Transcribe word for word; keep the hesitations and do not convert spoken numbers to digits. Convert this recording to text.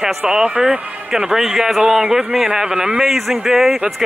Has to offer. Gonna bring you guys along with me and have an amazing day. Let's go.